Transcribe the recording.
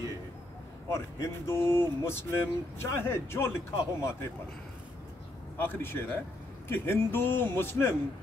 और हिंदू मुस्लिम चाहे जो लिखा हो माथे पर। आखिरी शेर है कि हिंदू मुस्लिम।